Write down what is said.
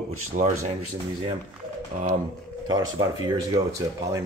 Which the Larz Anderson Museum taught us about a few years ago. It's a polymer.